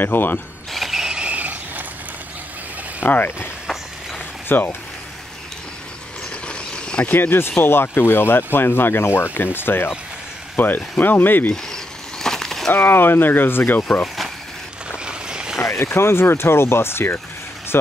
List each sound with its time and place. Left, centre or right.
0.0 s speech: left
0.7 s a sound: centre
1.3 s a sound: right
3.0 s speech: left
4.5 s speech: left
6.4 s a sound: left
7.1 s speech: left
11.5 s a sound: centre
12.7 s speech: left
14.0 s vehicle: centre
15.0 s vehicle: right
15.6 s speech: left